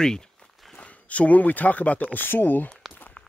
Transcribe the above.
So when we talk about the usul,